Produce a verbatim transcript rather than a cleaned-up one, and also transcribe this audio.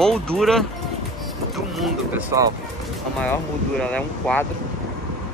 Moldura do mundo, pessoal. A maior moldura, ela é um quadro.